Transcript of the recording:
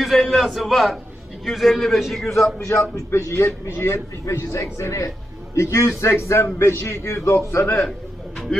250 lirası var. 255, 260, 65'i, 70'i, 75'i, 80'i, 285'i, 290'ı.